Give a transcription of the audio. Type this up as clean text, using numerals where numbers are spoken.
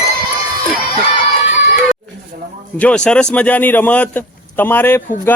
જો સરસ મજાની રમત, તમારે ફુગ્ગા.